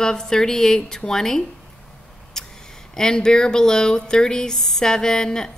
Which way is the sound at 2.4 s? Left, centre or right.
Centre.